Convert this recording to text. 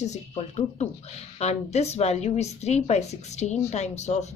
Is equal to 2, and this value is 3 by 16 times of